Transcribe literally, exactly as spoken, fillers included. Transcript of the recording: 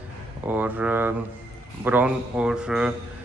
और ब्राउन और।